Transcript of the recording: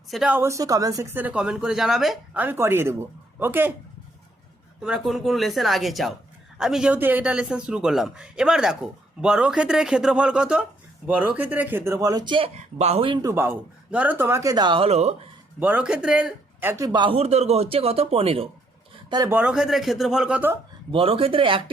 সেটা অবশ্যই কমেন্ট সেকশনে কমেন্ট করে জানাবে, আমি করিয়ে দেবো। ওকে, তোমরা কোন কোন লেসন আগে চাও? আমি যেহেতু এটা লেসন শুরু করলাম, এবার দেখো বর্গক্ষেত্রের ক্ষেত্রফল কত? বর্গক্ষেত্রের ক্ষেত্রফল হচ্ছে বাহু ইন্টু বাহু। ধরো তোমাকে দেওয়া হলো বর্গক্ষেত্রের একটি বাহুর দৈর্ঘ্য হচ্ছে কত? 15। তাহলে বর্গক্ষেত্রের ক্ষেত্রফল কত? বর্গক্ষেত্রের একটি